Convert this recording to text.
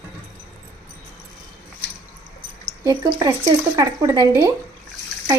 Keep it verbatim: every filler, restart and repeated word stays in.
ఎక్కువ ప్రెస్ చేస్తూ కడగకూడదండి.